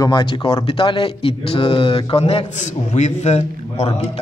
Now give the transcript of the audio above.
Zygomatico-orbitale, it connects with the orbita.